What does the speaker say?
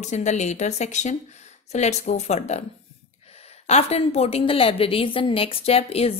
In the later section. So let's go further. After importing the libraries, the next step is